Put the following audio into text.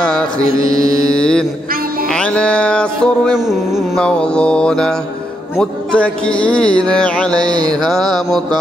آخرين على سرر موضونة متكئين عليها.